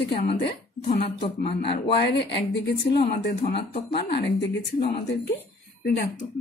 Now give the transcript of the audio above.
কি আমাদের ধনাত্মক মান, আর ওয়াই এর একদিকে ছিল আমাদের ধনাত্মক মান আর একদিকে ছিল আমাদের কি ঋণাত্মক।